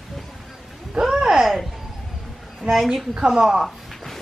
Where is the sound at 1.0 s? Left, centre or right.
Centre.